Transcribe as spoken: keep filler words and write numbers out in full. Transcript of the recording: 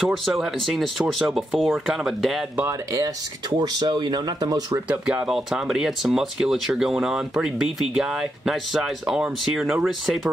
Torso, haven't seen this torso before. Kind of a dad bod-esque torso, you know, not the most ripped up guy of all time, but he had some musculature going on. Pretty beefy guy. Nice sized arms here. No wrist tape or